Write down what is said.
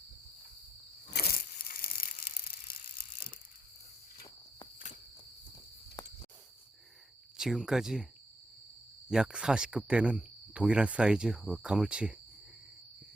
지금까지 약 40급 되는 동일한 사이즈 가물치.